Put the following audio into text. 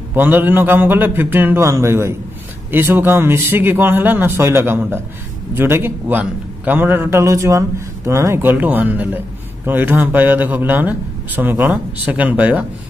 15 ଦିନ କାମ କଲେ 15 into 1 by Y। ଏଇସବୁ କାମ ମିଶିକି କ'ଣ ହେଲା ନା ସଇଲା କାମଟା, ଯେଉଁଟାକି 1। କାମଟା ଟୋଟାଲ ହେଉଛି 1, ତେଣୁ ଆମେ ଇକ୍ୱାଲ୍ ଟୁ 1 ନେଲେ। ତେଣୁ ଏଇଠୁ ଆମେ ପାଇବା, ଦେଖ ପିଲାମାନେ, ସମୀକରଣ ସେକେଣ୍ଡ ପାଇବା।